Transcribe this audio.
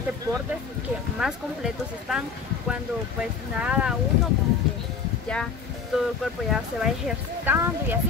Deportes que más completos están cuando pues nada uno como que ya todo el cuerpo ya se va ejercitando y así.